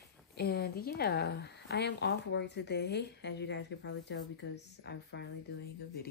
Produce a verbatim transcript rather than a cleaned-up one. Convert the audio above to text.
And yeah, I am off work today, as you guys can probably tell, because I'm finally doing a video.